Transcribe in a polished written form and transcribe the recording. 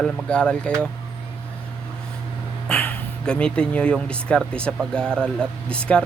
Mag-aral kayo. Gamitin nyo yung diskarte sa pag-aaral at diskarte.